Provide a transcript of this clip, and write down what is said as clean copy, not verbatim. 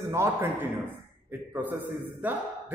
Not continuous. It process is the.